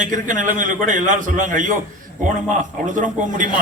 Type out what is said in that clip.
இன்னைக்கு இருக்க நிலைமையில கூட எல்லாரும் சொல்லுவாங்க, ஐயோ போகணுமா, அவ்வளோ தூரம் போக முடியுமா?